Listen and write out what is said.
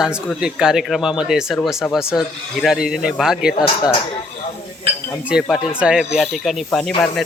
सांस्कृतिक कार्यक्रमामध्ये सर्व सभासद हिरारीने भाग घेत असतात. आमचे पाटील साहेब या ठिकाणी पाणी मारण्याचे.